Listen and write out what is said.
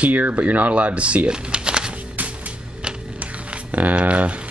Here, but you're not allowed to see it.